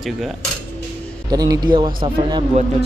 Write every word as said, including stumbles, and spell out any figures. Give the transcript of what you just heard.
Juga. Dan ini dia wastafelnya buat nyuci.